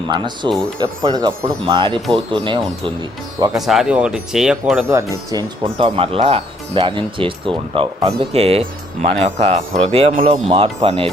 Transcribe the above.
మనస్సు ఎప్పటికప్పుడు మారిపోతూనే ఉంటుంది. ఒకసారి ఒకటి చేయకూడదు అని నిశ్చయించుకుంటావు, మరలా దానిని చేస్తూ ఉంటావు. అందుకే మన యొక్క హృదయంలో మార్పు అనేది.